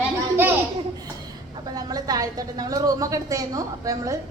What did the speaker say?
അപ്പൊ നമ്മൾ താഴത്തോട്ട് നമ്മൾ റൂമൊക്കെ എടുത്തായിരുന്നു. അപ്പൊ നമ്മള്